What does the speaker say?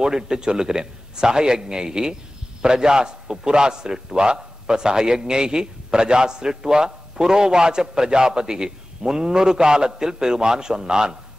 கோடிட்டு சொல்லுகிறேன். சகயஜ்ஞைஹி பிரஜா புரா சிருஷ்டுவா சகயஜ்ஞைஹி பிரஜா சிருஷ்டுவா புரோவாச்ச பிரஜாபதி, முன்னொரு காலத்தில் பெருமான் சொன்னான்.